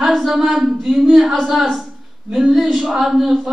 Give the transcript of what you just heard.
Har zaman diniy asos, milliy shiorni.